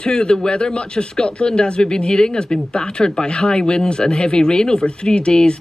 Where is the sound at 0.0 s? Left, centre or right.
Left.